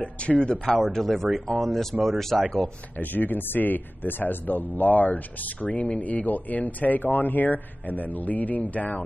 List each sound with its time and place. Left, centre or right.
0.0 s speech: left
0.8 s speech: centre
3.0 s speech: left